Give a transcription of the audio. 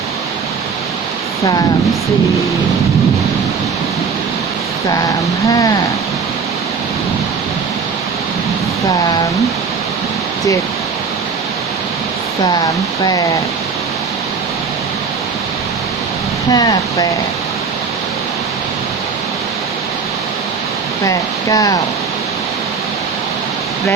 34 35 37 38 58 89 และ